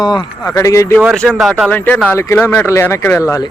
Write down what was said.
అక్కడికి డివర్షన్ దాటాలంటే 4 కిలోమీటర్లు వెనక్కి వెళ్ళాలి.